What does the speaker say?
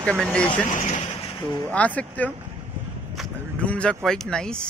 Recommendation, तो आ सकते हो। Rooms are quite nice.